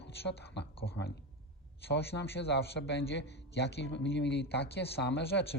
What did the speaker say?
Od szatana, kochani. Coś nam się zawsze będzie, jakieś będziemy mieli takie same rzeczy.